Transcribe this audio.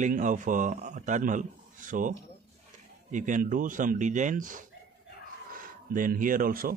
Of Tajmahal, so you can do some designs. Then here also.